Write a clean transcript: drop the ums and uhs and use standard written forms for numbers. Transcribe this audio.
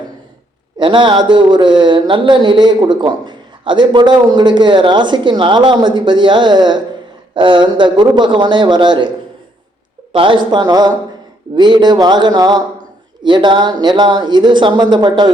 ஏன்னா அது ஒரு நல்ல நிலையை கொடுக்கும். அதே போல் உங்களுக்கு ராசிக்கு 4ஆம் அதிபதியாக இந்த குரு பகவானே வராரு. தாய்ஸ்தானம், வீடு, வாகனம், இடம், நிலம் இது சம்பந்தப்பட்ட.